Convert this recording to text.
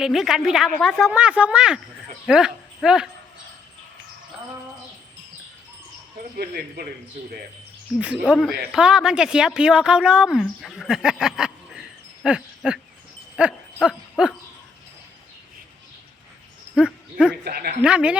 เล่นคือกันพี่ดาวบอกว่าส่งมาส่งมา เออเออ เพิ่นเล่นบ่เล่นสู้แดด อมพ่อมันจะเสียผิวเอาเข้าร่ม น้ำเห็น